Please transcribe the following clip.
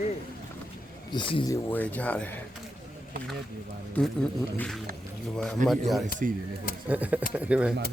ပစ္စည်းတွေဝယ်ကြတယ်။ဒီမှာအမှတ်တရ စီတွေလေ ဒီမဲ့။